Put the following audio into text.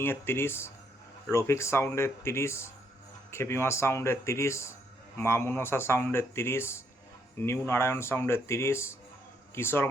এর 30, রফিক সাউন্ডের 30, খেপিমা সাউন্ডের 30, মা মনসা সাউন্ডের 30, নিউ নারায়ণ সাউন্ডের 30, কিশোর।